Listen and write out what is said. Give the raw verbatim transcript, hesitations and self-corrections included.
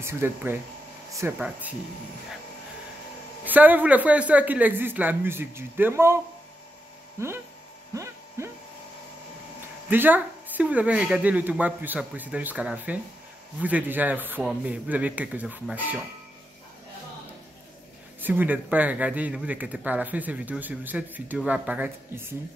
Si vous êtes prêts, c'est parti. Savez-vous, les frères et sœurs, qu'il existe la musique du démon? Hmm? Hmm? Hmm? Déjà, si vous avez regardé le témoin puissant précédent jusqu'à la fin, vous êtes déjà informé, vous avez quelques informations. Si vous n'êtes pas regardé, ne vous inquiétez pas, à la fin de cette vidéo, cette vidéo va apparaître ici.